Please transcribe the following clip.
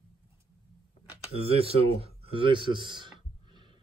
This is.